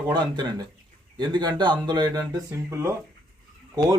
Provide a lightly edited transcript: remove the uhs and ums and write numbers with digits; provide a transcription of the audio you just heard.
కూడా అంతేనండి. ఎందుకంటే అందులో ఏంటంటే సింపుల్లో కోల్.